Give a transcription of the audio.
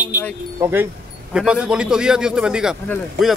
Un like. Ok. Que pases bonito día, Dios te bendiga. Ándale. Cuídate.